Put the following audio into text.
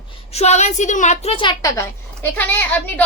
সোহাগান সিঁদুর মাত্র 4 টাকায়। এখানে আপনি।